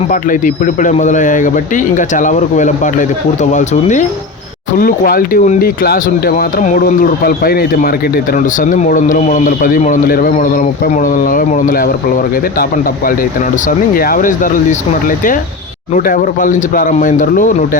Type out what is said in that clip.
పాటలు అయితే ఇప్పుడిప్పుడే మొదలయ్యాయి కాబట్టి ఇంకా చాలా వరకు వేలంపాట్లు అయితే పూర్తవ్వాల్సి ఉంది. ఫుల్ క్వాలిటీ ఉండి క్లాస్ ఉంటే మాత్రం 300 రూపాయల పైన అయితే మార్కెట్ అయితే నడుస్తుంది. 300, 310, 320, 330, 340, 350 రూపాయల వరకు అయితే top and top quality అయితే నడుస్తుంది. ఇంకా యావరేజ్ ధరలు తీసుకున్నట్లయితే 150 రూపాయల నుంచి ప్రారంభమైన ధరలు 100.